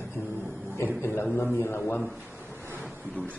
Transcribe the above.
En la UNAM y en la UAM. Dulce.